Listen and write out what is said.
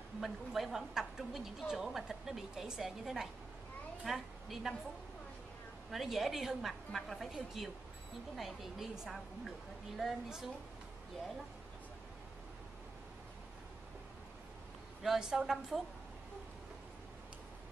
Mình cũng phải vẫn tập trung với những cái chỗ mà thịt nó bị chảy xệ như thế này ha, đi 5 phút mà nó dễ đi hơn mặt, mặt là phải theo chiều, nhưng cái này thì đi sao cũng được, đi lên đi xuống dễ lắm. Rồi sau 5 phút.